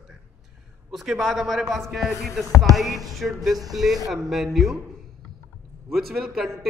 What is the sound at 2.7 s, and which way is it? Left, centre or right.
A man's voice, centre.